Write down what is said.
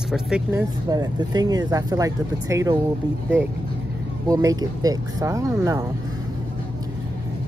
For thickness, but the thing is, I feel like the potato will be thick, will make it thick. So I don't know.